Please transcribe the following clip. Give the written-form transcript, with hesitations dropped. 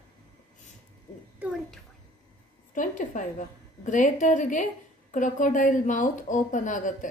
25. 25. ಗ್ರೇಟರ್ಗೆ crocodile mouth open ಆಗುತ್ತೆ.